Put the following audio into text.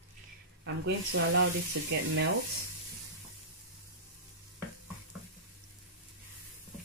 I'm going to allow this to get melt.